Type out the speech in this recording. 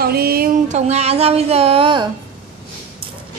Đi, chồng ngã ra bây giờ.